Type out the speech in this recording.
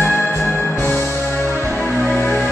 (no speech)